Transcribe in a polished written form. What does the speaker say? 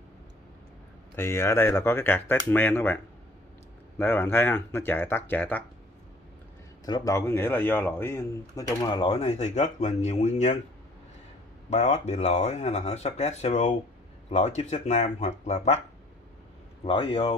Thì ở đây là có cái card test main các bạn. Đấy các bạn thấy ha, nó chạy tắt chạy tắt. Thì lúc đầu cứ nghĩ là do lỗi, nói chung là lỗi này thì rất là nhiều nguyên nhân. BIOS bị lỗi hay là hở socket CPU, lỗi chipset nam hoặc là bắt, lỗi IO.